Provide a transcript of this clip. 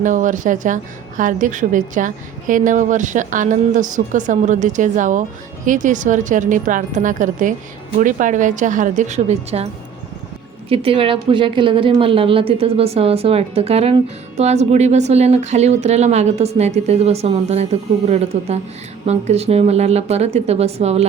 नववर्षाच्या हार्दिक शुभेच्छा. हे नववर्ष आनंद, सुख, समृद्धीचे जावो हीच ईश्वरचरणी प्रार्थना करते. गुढीपाडव्याच्या हार्दिक शुभेच्छा. किती वेळा पूजा केलं तरी मल्हारला तिथंच बसावं असं वाटतं, कारण तो आज गुढी बसवल्यानं खाली उतरायला मागतच नाही, तिथेच बसव म्हणतो, नाही तर खूप रडत होता. मग कृष्ण मल्हारला परत तिथं बसवावं.